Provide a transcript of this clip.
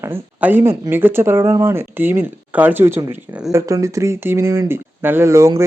ഐമൻ മികച്ച പ്രകടനമാണ് ടീമിൽ കാഴ്ചവെച്ചുകൊണ്ടിരിക്കുന്നത്. 23 ടീമിന് വേണ്ടി നല്ല ലോങ്.